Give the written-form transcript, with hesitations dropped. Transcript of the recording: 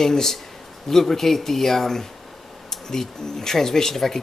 Lubricate the transmission if I could.